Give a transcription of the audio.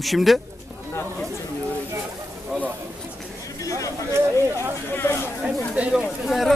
Şimdi.